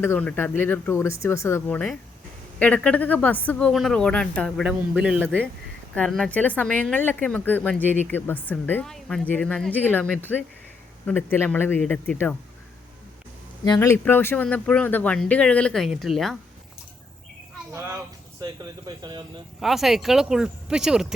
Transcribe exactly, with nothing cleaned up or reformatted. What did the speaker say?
തോന്നിട്ടോ അതിലൊരു tourist bus അത് പോണേ. ഇടക്കിടക്കൊക്കെ ബസ് പോകുന്ന റോഡാണ് കേട്ടോ ഇവിടെ മുമ്പിലുള്ളത്. കാരണം ചില സമയങ്ങളിലൊക്കെ നമുക്ക് മഞ്ചേരിക്ക് ബസ്സുണ്ട്. മഞ്ചേരിയിൽ നിന്ന് അഞ്ച് കിലോമീറ്റർ ഇങ്ങോട്ടെത്തിയാൽ നമ്മളെ വീടെത്തിട്ടോ. ഞങ്ങൾ ഇപ്രാവശ്യം വന്നപ്പോഴും അത് വണ്ടി കഴുകൽ കഴിഞ്ഞിട്ടില്ല. ആ സൈക്കിള് കുളിപ്പിച്ച് വൃത്തി.